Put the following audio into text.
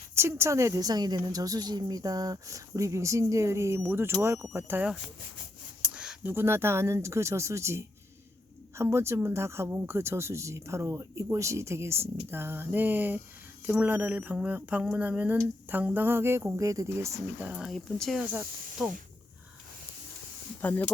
칭찬의 대상이 되는 저수지입니다. 우리 빙신들이 모두 좋아할 것 같아요. 누구나 다 아는 그 저수지. 한 번쯤은 다 가본 그 저수지, 바로 이곳이 되겠습니다. 네, 대물나라를 방문하면은 당당하게 공개해 드리겠습니다. 예쁜 체어사통 바늘.